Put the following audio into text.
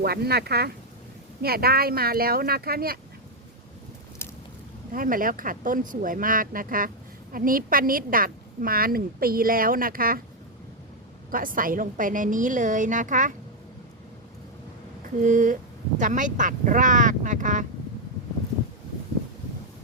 วนนะคะ เนี่ยได้มาแล้วนะคะเนี่ย ได้มาแล้วค่ะต้นสวยมากนะคะ อันนี้ป้านิดดัดมา1 ปีแล้วนะคะ ก็ใส่ลงไปในนี้เลยนะคะ คือจะไม่ตัดรากนะคะ